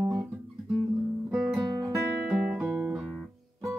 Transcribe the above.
(no speech)